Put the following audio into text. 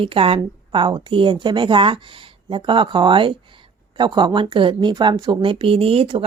มีการเป่าเทียนใช่ไหมคะ แล้วก็ขอให้ เจ้าของวันเกิดมีความสุขในปีนี้สุข